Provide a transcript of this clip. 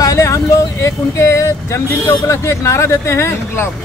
पहले हम लोग एक उनके जन्मदिन के उपलक्ष्य में एक नारा देते हैं।